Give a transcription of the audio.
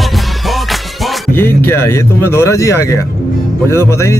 ये क्या, ये तो मैं धोराजी आ गया, मुझे तो पता ही नहीं।